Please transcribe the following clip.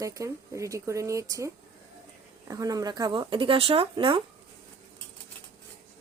দেখেন রেডি করে নিয়েছি, এখন আমরা খাবো। এদিকে আসো, নাও।